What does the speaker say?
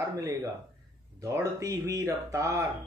मिलेगा। दौड़ती हुई रफ्तार।